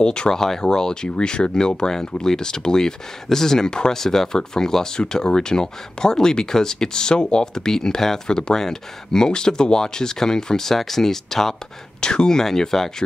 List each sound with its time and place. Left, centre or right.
0.0 s speech: left
0.3 s speech: centre